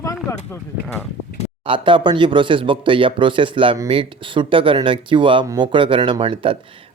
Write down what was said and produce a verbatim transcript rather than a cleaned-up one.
बंद करतो ते. हां. आता आपण जी प्रोसेस बघतोय, या प्रोसेसला मीठ सुटं करणं किंवा मोकळं करणं म्हणतात.